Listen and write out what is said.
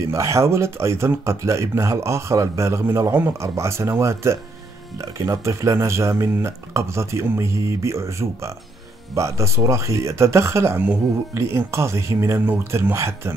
فيما حاولت أيضا قتل ابنها الآخر البالغ من العمر 4 سنوات، لكن الطفل نجا من قبضة أمه بأعجوبة بعد صراخه. يتدخل عمه لإنقاذه من الموت المحتم.